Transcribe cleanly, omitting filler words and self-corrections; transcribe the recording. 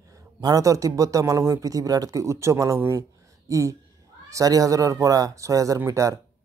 ভাৰতৰ তিব্বতীয় মালভূমি পৃথিৱীৰ আটাইতকৈ উচ্চ মালভূমি। ই 4000ৰ পৰা 6000 মিটাৰ।